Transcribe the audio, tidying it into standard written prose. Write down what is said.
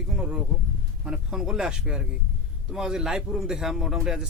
কোনো রোগ হোক, মানে ফোন করলে আসবে আর কি। তোমার যে লাইভ রুম দেখা মোটামুটি আজ।